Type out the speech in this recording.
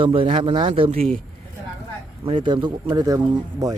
มเลยนะครับนานๆเติมที ไม่ได้เติมบ่อย